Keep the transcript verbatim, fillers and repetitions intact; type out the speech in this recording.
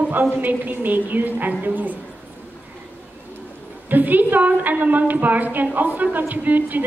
Ultimately make use as they move. The seesaws and the monkey bars can also contribute to the